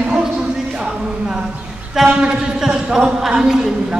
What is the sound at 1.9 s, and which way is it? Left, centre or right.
Speech, centre.